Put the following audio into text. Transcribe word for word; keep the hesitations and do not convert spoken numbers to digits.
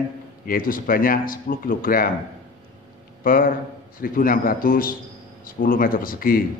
yaitu sebanyak sepuluh kilogram per seribu enam ratus sepuluh meter persegi.